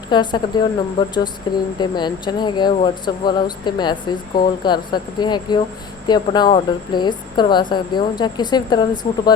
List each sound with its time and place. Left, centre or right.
0.1 s speech: centre